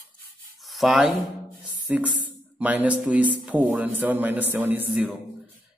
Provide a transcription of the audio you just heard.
5, 6 minus 2 is 4 and 7 minus 7 is 0.